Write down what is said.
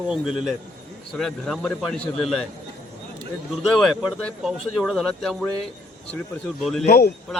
वाहून गेलेले आहेत, सगळ्या घरांमध्ये पाणी शिरलेलं आहे. हे दुर्दैव आहे, पण आता हे पाऊसच एवढा झाला त्यामुळे सगळी परिस्थिती उद्भवलेली आहे. पण.